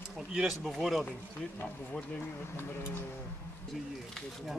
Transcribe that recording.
Want hier is de bevoorrading. Zie je? De bevoorrading nummer 3 hier.